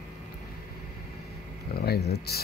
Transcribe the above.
Otherwise,